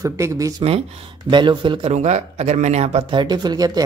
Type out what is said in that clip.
50 के बीच में value fill करूँगा। अगर मैंने यहाँ पर 30 फिल किया तो।